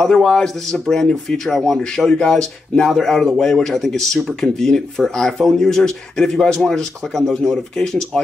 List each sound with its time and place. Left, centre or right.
0.0 s speech: centre